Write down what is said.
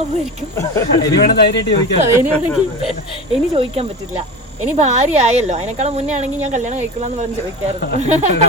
ആയിരിക്കും. ഇനി വേണേ ധൈര്യമായിട്ട് ചോദിക്കാം. ഇനി വേണമെങ്കിൽ ഇനി ചോദിക്കാൻ പറ്റില്ല. ഇനി ഭാര്യ ആയല്ലോ. അതിനേക്കാളും മുന്നേ ആണെങ്കിൽ ഞാൻ കല്യാണം കഴിക്കില്ല എന്ന് പറഞ്ഞ് ചോദിക്കായിരുന്നു.